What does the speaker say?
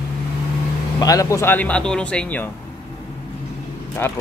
Baka lang po sakali makatulong sa inyo. Tapos,